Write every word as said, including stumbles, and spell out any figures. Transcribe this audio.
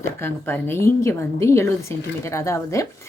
கொடுத்துருக்காங்க பாருங்கள். இங்கே வந்து எழுபது சென்டிமீட்டர், அதாவது.